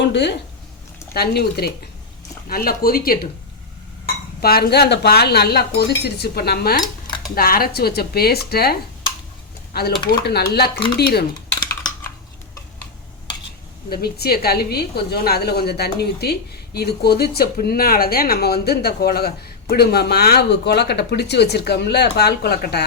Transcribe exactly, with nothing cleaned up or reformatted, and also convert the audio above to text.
கொஞ்சோண்டு தண்ணி ஊற்றுறேன். நல்லா கொதிக்கட்டும். பாருங்கள், அந்த பால் நல்லா கொதிச்சிருச்சு. இப்போ நம்ம இந்த அரைச்சி வச்ச பேஸ்ட்டை அதில் போட்டு நல்லா கிண்டிடணும். இந்த மிக்சியை கழுவி கொஞ்சோண்டு அதில் கொஞ்சம் தண்ணி ஊற்றி இது கொதித்த பின்னால் தான் நம்ம வந்து இந்த கொல பிடுமா மாவு கொலக்கட்டை பிடிச்சி வச்சுருக்கோம்ல, பால் கொலக்கட்டை.